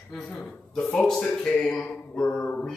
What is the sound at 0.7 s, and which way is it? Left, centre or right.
Speech, centre.